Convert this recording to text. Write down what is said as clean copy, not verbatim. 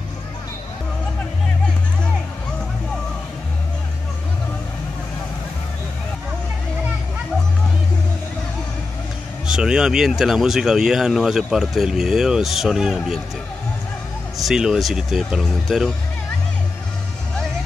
Sonido ambiente, la música vieja no hace parte del video, es sonido ambiente. Sí lo es City TV para el mundo entero.